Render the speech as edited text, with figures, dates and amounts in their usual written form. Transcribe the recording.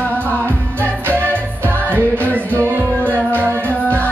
Это здорово.